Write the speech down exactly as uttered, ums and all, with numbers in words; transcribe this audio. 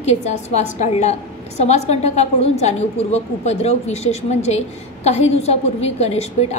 सुटकेचा श्वास टाळला. समाजकंटकाकडून जाणीवपूर्वक उपद्रव. विशेष म्हणजे काही दिवसापूर्वी गणेशपेठ.